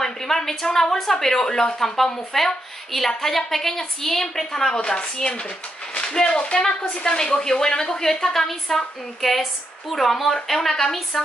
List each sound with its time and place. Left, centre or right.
0.0 s a woman's voice: centre